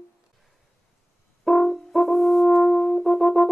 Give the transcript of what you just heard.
(no speech)